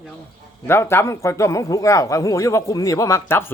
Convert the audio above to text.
แล้วตับมันข่อยต้มมันสุกแล้วข่อยหูอยู่ว่าคุมนี่บ่มักตับ